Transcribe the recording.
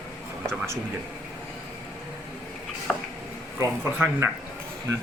ของจะมาช่วงเย็น กลองค่อนข้างหนักนะ